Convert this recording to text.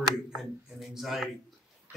And anxiety.